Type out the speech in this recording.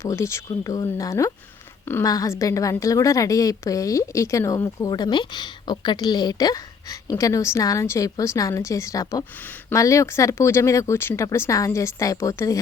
పూదించుకుంటూ ఉన్నాను. మా హస్బెండ్ వంటలు కూడా రెడీ అయిపోయాయి. ఇక నోముకోవడమే ఒక్కటి లేట్. ఇంకా నువ్వు స్నానం చేయిపో, స్నానం చేసి రాపో, మళ్ళీ ఒకసారి పూజ మీద కూర్చుంటప్పుడు స్నానం చేస్తే అయిపోతుంది.